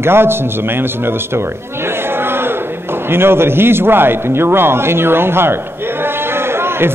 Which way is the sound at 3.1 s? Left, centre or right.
Right.